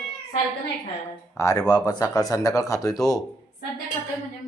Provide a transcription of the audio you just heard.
सारखं नाही खात. अरे बाबा, सकाळ संध्याकाळ खातोय तो. सध्या खातोय म्हणजे.